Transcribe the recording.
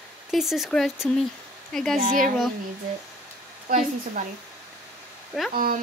Please subscribe to me. I got zero. He needs it. Oh, I see somebody. Bro?